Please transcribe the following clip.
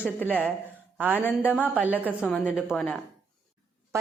ஆனந்தமா பல்லக்க சுமந்துட்டு போனா.